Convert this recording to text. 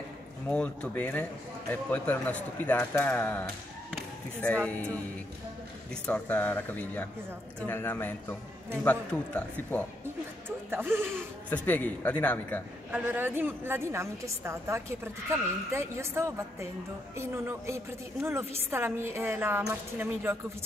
Molto bene, e poi per una stupidata ti sei distorta la caviglia. Esatto. In allenamento, in battuta, si può. In battuta. Se spieghi la dinamica? Allora, la dinamica è stata che praticamente io stavo battendo e non l'ho vista la Martina Miljkovic.